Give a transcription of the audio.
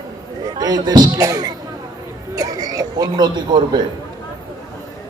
এই দেশকে উন্নতি করবে।